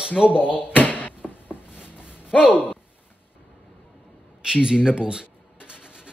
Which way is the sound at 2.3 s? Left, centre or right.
Left.